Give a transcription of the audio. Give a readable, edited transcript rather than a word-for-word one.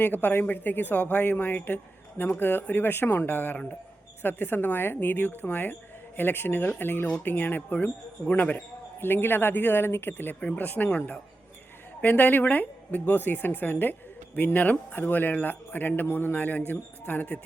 ഇങ്ങനെയൊക്കെ പറയുമ്പോഴത്തേക്ക് സ്വാഭാവികമായിട്ട് നമുക്ക് ഒരു വിഷമം ഉണ്ടാകാറുണ്ട്. സത്യസന്ധമായ നീതിയുക്തമായ ഇലക്ഷനുകൾ അല്ലെങ്കിൽ വോട്ടിങ്ങാണ് എപ്പോഴും ഗുണപരം. ഇല്ലെങ്കിൽ അത് അധികകാലം നിൽക്കത്തില്ല, എപ്പോഴും പ്രശ്നങ്ങളുണ്ടാവും. അപ്പോൾ എന്തായാലും ഇവിടെ big boss season 7-ന്റെ വിന്നറും അതുപോലെയുള്ള 2, 3, 4, 5 സ്ഥാനത്തെത്തി.